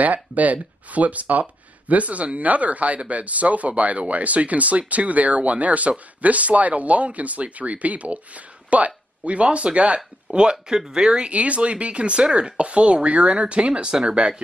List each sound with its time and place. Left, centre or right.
0.0 s speech: right
9.9 s speech: right
11.3 s speech: right